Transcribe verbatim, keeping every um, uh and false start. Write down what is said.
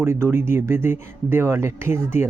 করে দড়ি দিয়ে বেঁধে দেওয়ালে ঠেস দিয়ে।